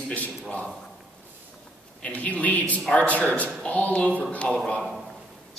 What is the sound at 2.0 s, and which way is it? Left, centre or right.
A man's voice, left.